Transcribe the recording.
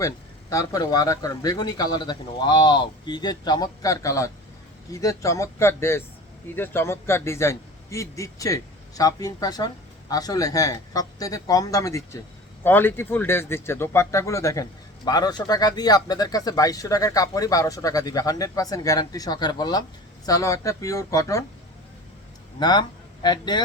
তারপরে অর্ডার করেন। বেগুনি কালারটা দেখেন, ওয়াও, কি যে চমৎকার কালার, কি যে চমৎকার ড্রেস, কি যে চমৎকার ডিজাইন, কি দিচ্ছে শাফিন ফ্যাশন। আসলে হ্যাঁ, সবথেকে কম দামে দিচ্ছে, কোয়ালিটিফুল ড্রেস দিচ্ছে। দোপাট্টাগুলো দেখেন, 1200 টাকা দিয়ে আপনাদের কাছে 2200 টাকার কাপড়ই 1200 টাকা দিবে, 100% গ্যারান্টি সহকারে বললাম। চালো একটা পিওর কটন, নাম অ্যাড্রেস।